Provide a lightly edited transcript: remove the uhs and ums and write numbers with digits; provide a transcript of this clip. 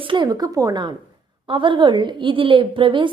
எருசலேமுக்கு போனான். அவர்கள் இதிலே.